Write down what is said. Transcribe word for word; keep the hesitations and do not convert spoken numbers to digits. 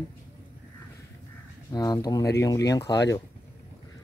हाँ, तुम मेरी उंगलियां खा जाओ।